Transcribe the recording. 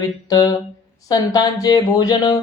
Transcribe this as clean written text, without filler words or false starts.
वित्त, संतांचे भोजन.